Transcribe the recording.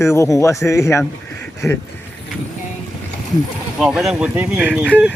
บ่ฮู้ว่าซื้ออีหยัง บอกไปทางบุตรที่มีนี่